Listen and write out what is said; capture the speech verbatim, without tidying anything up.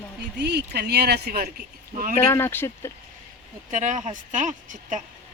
ఇది కన్యారాశి వారికి మామిడి. ఉత్తర నక్షత్ర. ఉత్తర, హస్త, చిత్త.